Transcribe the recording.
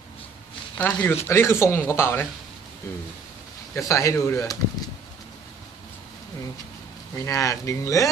อ่ะอยู่อันนี้คือทรงของกระเป๋านะ อืม เดี๋ยวใส่ให้ดูด้วย ไม่น่าดึงเลย